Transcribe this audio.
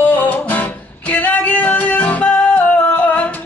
Can I get a little more?